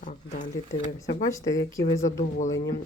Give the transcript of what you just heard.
Так, далі дивимося. Бачите, які ви задоволені.